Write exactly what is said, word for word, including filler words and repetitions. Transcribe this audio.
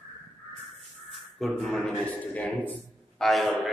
Good morning, students. I already.